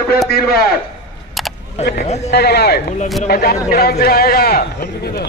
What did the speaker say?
रुपया 3 बार। भाई 50 ग्राम से आएगा।